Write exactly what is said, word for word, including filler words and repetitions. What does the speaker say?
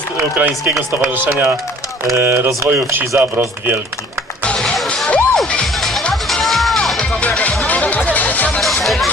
Ukraińskiego Stowarzyszenia e, Rozwoju Wsi Zabrost Wielki.